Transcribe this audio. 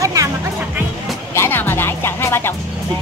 Ớt nào mà ớt chả cay. Gái nào mà gái chẳng hai ba chồng.